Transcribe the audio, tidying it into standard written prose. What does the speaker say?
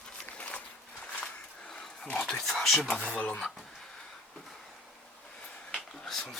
O, tutaj cała szyba wywalona. Są.